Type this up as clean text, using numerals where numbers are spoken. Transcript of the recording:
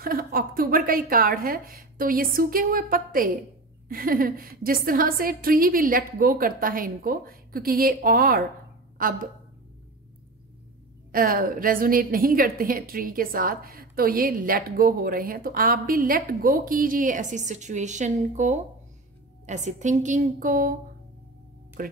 अक्टूबर का ही कार्ड है, तो ये सूखे हुए पत्ते जिस तरह से ट्री भी let go करता है इनको, क्योंकि ये और अब रेजोनेट नहीं करते हैं ट्री के साथ, तो ये let go हो रहे हैं। तो आप भी let go कीजिए ऐसी सिचुएशन को, ऐसी थिंकिंग को।